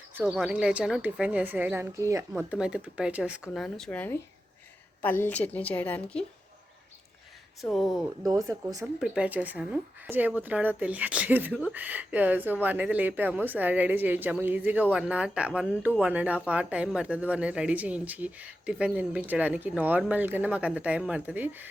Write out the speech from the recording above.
So morning లేచాను, tiffin చేసేయడానికి మొత్తం అయితే ప్రిపేర్ చేసుకున్నాను. చూడండి, పల్లీల చట్నీ చేయడానికి. సో దోశ కోసం ప్రిపేర్ చేశాను. చేయబోతున్నాడో తెలియట్లేదు. సో వాడిని అయితే లేపాము, రెడీ చేయించాము. ఈజీగా 1 hour, 1 to 1.5 hour time పడుతుంది వాడిని రెడీ చేయించి టిఫిన్ తినిపించడానికి. నార్మల్గానే మాకు అంత టైం పడుతుంది.